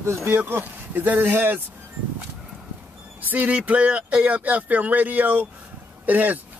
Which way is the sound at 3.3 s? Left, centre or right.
Right.